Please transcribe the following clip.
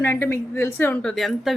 అంటే మీకు తెలిసే ఉంటుంది ఎంత.